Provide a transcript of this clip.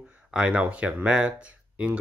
I now have math, English.